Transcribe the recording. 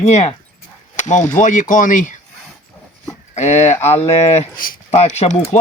Ні, мав двоє коней. Але так ще був хлопець.